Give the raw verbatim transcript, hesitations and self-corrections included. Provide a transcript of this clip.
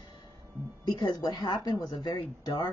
Because what happened was a very dark